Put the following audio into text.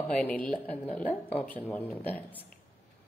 இல்லை. அதனால ஆப்ஷன் 1 தான் ஆன்சர்.